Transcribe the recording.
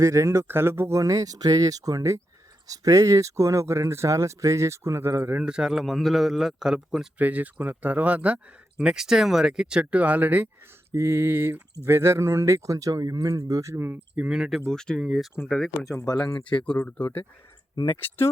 ఇవి రెండు కలుపుకొని స్ప్రే చేసుకోండి. స్ప్రే చేసుకొని ఒక 2 సార్లు స్ప్రే చేసుకున్న తర్వాత, 2 సార్లు మందుల వల్ల కలుపుకొని స్ప్రే చేసుకున్న తర్వాత నెక్స్ట్ టైం వరకు చెట్టు ఆల్రెడీ ఈ వెదర్ నుండి కొంచెం ఇమ్యూనిటీ బూస్టింగ్ చేసుకుంటుంది, కొంచెం బలంగా చేకూరుడుతోటి. నెక్స్ట్.